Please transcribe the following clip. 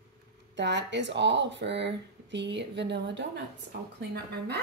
That is all for the vanilla donuts. I'll clean up my mess.